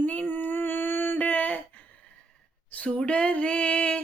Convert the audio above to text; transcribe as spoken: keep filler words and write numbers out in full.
நின்ற சுடரே.